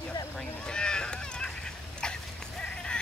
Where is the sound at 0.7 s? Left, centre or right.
Centre.